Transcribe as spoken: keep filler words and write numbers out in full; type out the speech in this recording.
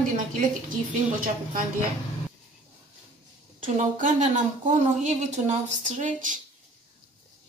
Na kile kifimbo cha kukandia. Tunaukanda na mkono hivi, tuna stretch.